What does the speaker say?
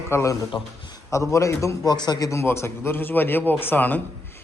വെക്കാനുള്ളതുണ്ട് കേട്ടോ. അതുപോലെ ഇതും ബോക്സാക്കി, ഇതും ബോക്സാക്കി. ഇതൊരു കുറച്ച് വലിയ ബോക്സാണ്.